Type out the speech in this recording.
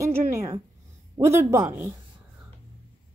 Engineer, Withered Bonnie.